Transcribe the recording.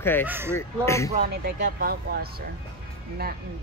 Okay. Look, Ronnie, they got butt washer. Nothing.